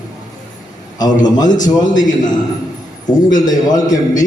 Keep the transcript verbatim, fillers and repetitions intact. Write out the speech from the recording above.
அவர்களை மதிச்சு வாழ்ந்தீங்கன்னா உங்களுடைய வாழ்க்கை.